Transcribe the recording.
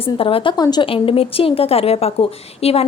తర్వాత కొంచెం ఎండుమిర్చి ఇంకా కరివేపాకు ఇవన్నీ.